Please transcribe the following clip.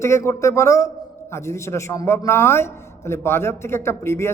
থেকে করতে পারো, আর যদি সেটা সম্ভব না হয় তাহলে বাজার থেকে একটা প্রিভিয়াস।